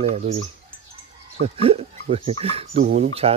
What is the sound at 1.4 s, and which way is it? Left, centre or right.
Speech, right.